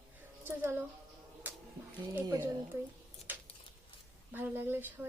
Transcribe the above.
তো চলো, এই পর্যন্তই। ভালো লাগলে সবাই।